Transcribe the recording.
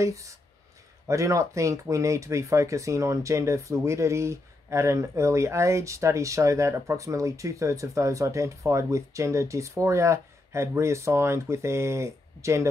I do not think we need to be focusing on gender fluidity at an early age. Studies show that approximately 2/3 of those identified with gender dysphoria had reassigned with their gender.